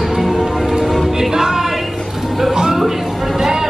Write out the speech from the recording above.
Hey guys, the food is for them.